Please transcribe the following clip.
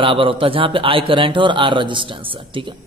बराबर होता है, जहां पे I current है और आर रेजिस्टेंस है, ठीक है।